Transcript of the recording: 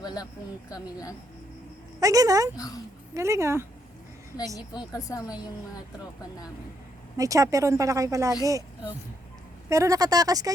Wala pong kami lang. Ay, ganun. Galing ah. Lagi pong kasama yung mga tropa namin. May chaperon pala kayo palagi. Opo. Pero nakatakas kayo.